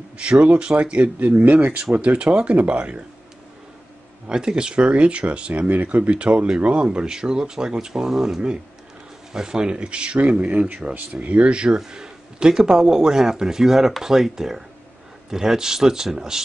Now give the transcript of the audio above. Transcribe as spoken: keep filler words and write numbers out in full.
Sure looks like it, it mimics what they're talking about here. I think it's very interesting. I mean, it could be totally wrong, but it sure looks like what's going on to me. I find it extremely interesting. Here's your, think about what would happen if you had a plate there that had slits in it, a